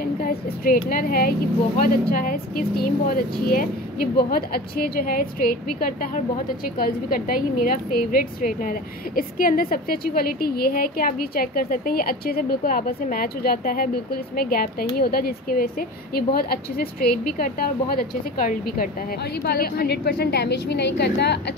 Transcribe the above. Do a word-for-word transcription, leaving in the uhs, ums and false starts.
इनका स्ट्रेटनर है, ये बहुत अच्छा है, इसकी स्टीम बहुत अच्छी है, ये बहुत अच्छे जो है स्ट्रेट भी करता है और बहुत अच्छे कर्ल्स भी करता है। ये मेरा फेवरेट स्ट्रेटनर है। इसके अंदर सबसे अच्छी क्वालिटी ये है कि आप ये चेक कर सकते हैं, ये अच्छे से बिल्कुल आपस में मैच हो जाता है, बिल्कुल इसमें गैप नहीं होता, जिसकी वजह से ये बहुत अच्छे से स्ट्रेट भी करता है और बहुत अच्छे से कर्ल भी करता है। और ये बालों को hundred percent damage भी नहीं करता।